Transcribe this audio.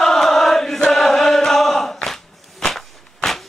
Zehra.